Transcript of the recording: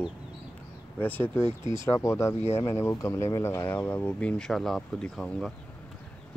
वैसे तो एक तीसरा पौधा भी है, मैंने वो गमले में लगाया हुआ है, वो भी इंशाल्लाह आपको दिखाऊंगा।